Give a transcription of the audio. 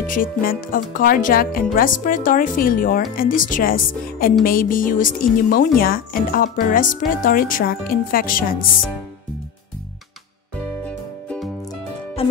Treatment of cardiac and respiratory failure and distress, and may be used in pneumonia and upper respiratory tract infections.